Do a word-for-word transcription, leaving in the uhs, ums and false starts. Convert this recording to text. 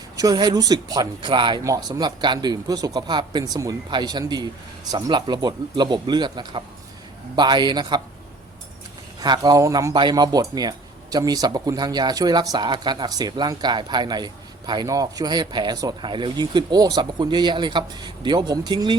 ช่วยให้รู้สึกผ่อนคลายเหมาะสำหรับการดื่มเพื่อสุขภาพเป็นสมุนไพรชั้นดีสำหรับระบบระบบเลือดนะครับ ใบนะครับ หากเรานำใบมาบดเนี่ยจะมีสรรพคุณทางยาช่วยรักษาอาการอักเสบร่างกายภายในภายนอกช่วยให้แผลสดหายเร็วยิ่งขึ้นโอ้สรรพคุณเยอะแยะเลยครับ เดี๋ยวผมทิ้งลิงก์